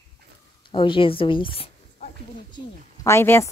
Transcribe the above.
Ô, Jesus. Olha que bonitinho. Ó a invenção.